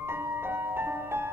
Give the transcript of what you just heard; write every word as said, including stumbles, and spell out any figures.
(no speech)